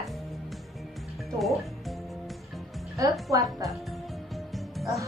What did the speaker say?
Two, a quarter, a.